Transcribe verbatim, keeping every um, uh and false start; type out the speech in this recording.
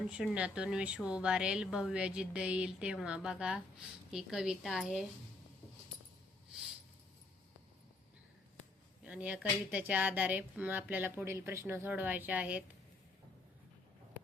शून्यातून विश्व उभारेल, भव्य जिद्द येईल तेव्हा. बघा, ही कविता आहे आणि या कवितेच्या आधारे आपल्याला पुढील प्रश्न सोडवायचे आहेत.